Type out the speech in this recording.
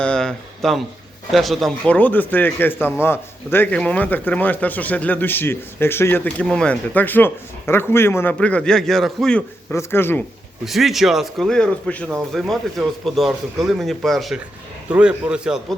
Там те, що там породисте якесь там, а в деяких моментах тримаєш те, що ще для душі, якщо є такі моменти. Так що рахуємо, наприклад, як я рахую, розкажу. У свій час, коли я розпочинав займатися господарством, коли мені перших троє поросят.